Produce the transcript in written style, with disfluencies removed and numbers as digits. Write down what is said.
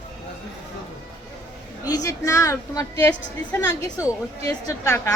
Visit না, তোমার test দিছে না কিছু, ওই টেস্টের টাকা।